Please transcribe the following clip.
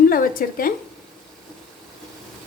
வச்சுருக்கேன்.